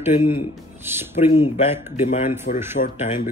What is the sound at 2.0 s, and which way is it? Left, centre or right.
Speech, left.